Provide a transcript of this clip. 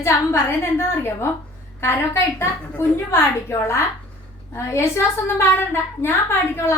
അവൻ പറയുന്നത് എന്താണെന്നറിയാമോ? കരൊക്കെ ഇട്ട കുഞ്ഞു പാടിക്കോളാം, യേശുദാസ് ഒന്നും പാടണ്ട, ഞാൻ പാടിക്കോളാം.